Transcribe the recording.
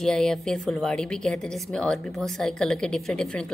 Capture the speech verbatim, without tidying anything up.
या फिर फुलवाड़ी भी कहते हैं, जिसमें और भी बहुत सारे कलर के डिफरेंट डिफरेंट।